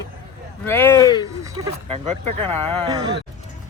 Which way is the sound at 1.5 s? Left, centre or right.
Centre.